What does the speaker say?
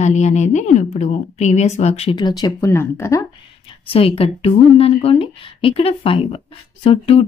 అనేది నేను ఇప్పుడు ప్రీవియస్ వర్క్షీట్లో చెప్పున్నాను కదా. సో ఇక్కడ 2 ఉందనుకోండి, ఇక్కడ 5. సో 2.